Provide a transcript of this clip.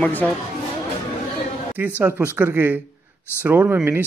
के साथ। तीर्थराज पुष्कर के सरोवर में मिनी।